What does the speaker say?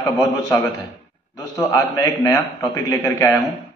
आपका बहुत बहुत स्वागत है। दोस्तों, आज मैं एक नया टॉपिक लेकर के आया हूं।